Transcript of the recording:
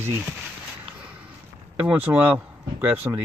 Every once in a while, grab some of these.